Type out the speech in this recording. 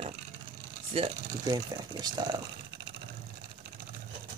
See that? Graham Fachner style.